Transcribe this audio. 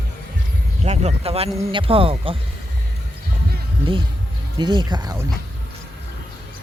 รากดอกตะวันเนี่ยพ่อก็ นี่ นี่เด้เขาเอานี่